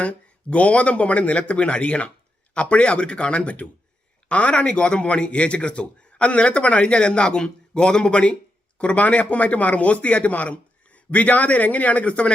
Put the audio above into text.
ഗോതമ്പ് മണി നിലത്ത് വീണ് അഴിയണം, അപ്പോഴേ അവർക്ക് കാണാൻ പറ്റൂ. ആരാണ് ഈ ഗോതമ്പ് മണി? യേശു ക്രിസ്തു. അത് നിലത്ത് വീണ് അഴിഞ്ഞാൽ എന്താകും? ഗോതമ്പ് മണി കുർബാനയപ്പമായിട്ട് മാറും, ഓസ്തിയായിട്ട് മാറും. വിജാതർ എങ്ങനെയാണ് ക്രിസ്തുവിനെ